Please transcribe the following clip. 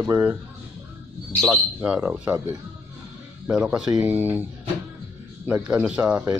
Vlog nga raw sabi. Meron kasing nag-ano sa akin.